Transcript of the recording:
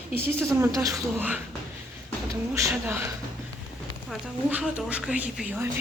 І сісти за монтаж влога. Потому що, да. Потому що трошки їпі.